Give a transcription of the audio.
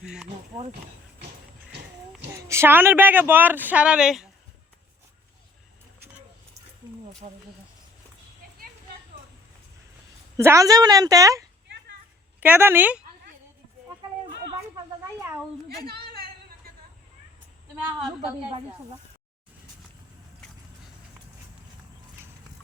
শাওনের ব্যাগে বর সারা রে। যান যাব না এনতে কেদানি।